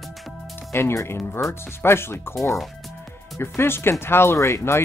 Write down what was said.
and your inverts, especially coral. Your fish can tolerate